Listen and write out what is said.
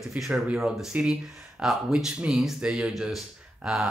Artificial river of the city, which means that you're just